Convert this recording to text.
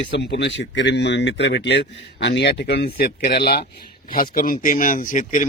संपूर्ण शेतकरी मित्र भेटले आणि या ठिकाणी शेतकऱ्याला खास करून ते शेतकरी.